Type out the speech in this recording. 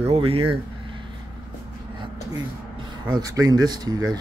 Over here, I'll explain this to you guys.